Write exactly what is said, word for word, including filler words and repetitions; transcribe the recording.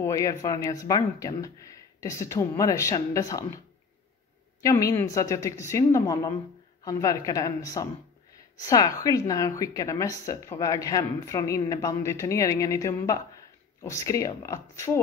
På erfarenhetsbanken, desto tommare kändes han. Jag minns att jag tyckte synd om honom, han verkade ensam. Särskilt när han skickade messet på väg hem från innebandyturneringen i Tumba och skrev att två.